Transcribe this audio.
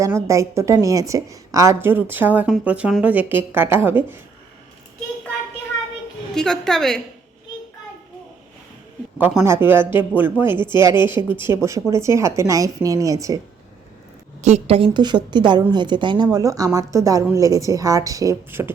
সাজানোর দায়িত্বটা নিয়েছে। আর জোর উৎসাহ এখন প্রচণ্ড যে কেক কাটা হবে। কি করতে হবে? কি করতে হবে? কখন হ্যাপি বার্থডে বলবো। এই যে চেয়ারে এসে গুছিয়ে বসে পড়েছে, হাতে নাইফ নিয়ে নিয়েছে। কেকটা কিন্তু সত্যি দারুণ হয়েছে, তাই না বলো? আমার তো দারুণ লেগেছে। হার্ট শেপ, ছোটো।